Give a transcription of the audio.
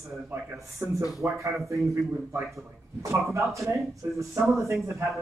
Like a sense of what kind of things we would like to talk about today. So these are some of the things that happened.